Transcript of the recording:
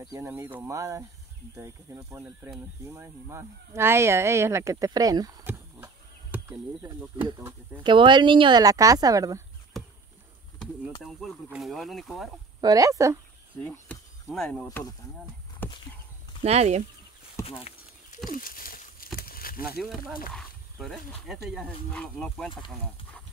Me tiene a mí domada, de que se me pone el freno encima es mi mano. Ah, ella es la que te frena. Que me dice lo que yo tengo que hacer. Que vos eres el niño de la casa, ¿verdad? No tengo culo porque como yo soy el único varón. Por eso. Sí. Nadie me botó los pañales. Nadie. Nadie. Nació un hermano, pero ese ya no cuenta con la...